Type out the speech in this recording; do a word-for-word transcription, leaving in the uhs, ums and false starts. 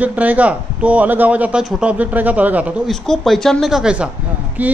रहेगा तो अलग आवाज़ आता है, छोटा ऑब्जेक्ट रहेगा तो अलग आता है। तो इसको पहचानने का कैसा कि।